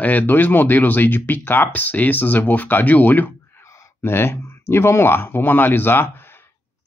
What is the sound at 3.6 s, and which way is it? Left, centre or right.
Speech, left.